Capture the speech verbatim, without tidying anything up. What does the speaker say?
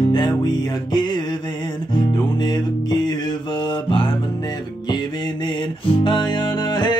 that we are given. Don't ever give up, I'm a never giving in. Ayana.